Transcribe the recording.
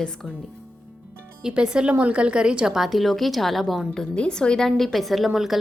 చేసుకోండి. ఈ పెసర్ల మొలకల కర్రీ చపాతీలోకి చాలా బాగుంటుంది. సో ఇదండి పెసర్ల మొలకల.